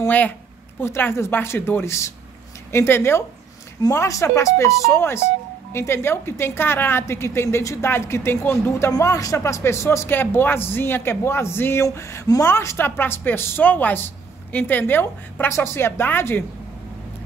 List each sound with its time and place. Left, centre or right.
0.0 s a woman's voice: centre
9.0 s a woman's voice: left